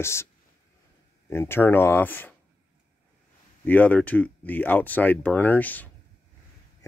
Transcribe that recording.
And turn off the other two, the outside burners.